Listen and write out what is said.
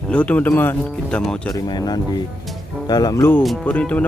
Halo teman-teman, kita mau cari mainan di dalam lumpur ini teman-teman.